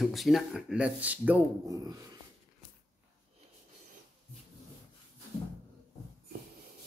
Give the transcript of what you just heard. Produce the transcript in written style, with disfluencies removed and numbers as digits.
Kusina. Let's go!